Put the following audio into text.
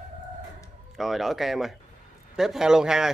Rồi đổi cây em ơi. Tiếp theo luôn Khang ơi.